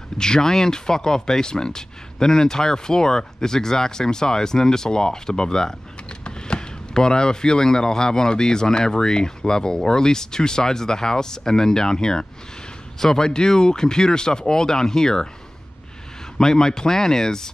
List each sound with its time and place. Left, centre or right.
0.2 s speech: centre
16.3 s speech: centre